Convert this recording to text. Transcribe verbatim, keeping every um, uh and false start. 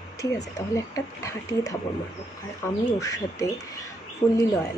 ঠিক আছে, তাহলে একটা ঠাটিয়ে থাপড় মারবো। আর আমি ওর সাথে ফুললি লয়াল।